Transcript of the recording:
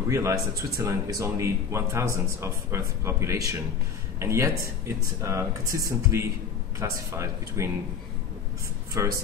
Realize that Switzerland is only 1/1000th of Earth's population, and yet it consistently classified between first.